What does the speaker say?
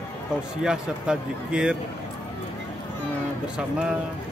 Tausiah serta zikir bersama.